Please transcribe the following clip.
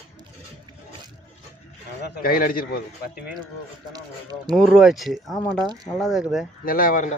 கையில் அடிச்சிட்டு போகுது. 10 மீன் கொடுத்தானா 100 ரூபா. 100 ரூபாச்சு. ஆமாண்டா, நல்லா தான் இருக்குதே. நல்லா வியாபாரம்டா.